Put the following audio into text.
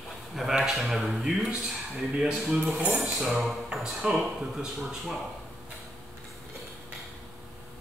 I've actually never used ABS glue before, so let's hope that this works well.